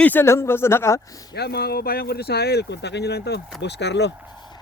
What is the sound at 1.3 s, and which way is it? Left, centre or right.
Speech, left.